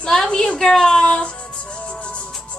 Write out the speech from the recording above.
Love you, girl.